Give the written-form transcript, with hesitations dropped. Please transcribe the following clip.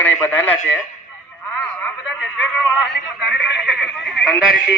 અહીં પધારેલા છે. અંધારીથી.